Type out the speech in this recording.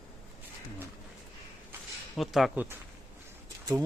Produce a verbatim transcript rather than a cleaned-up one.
От так от.